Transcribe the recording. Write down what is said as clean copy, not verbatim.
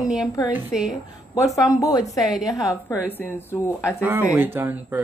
Name per se, but from both sides you have persons who, as I say,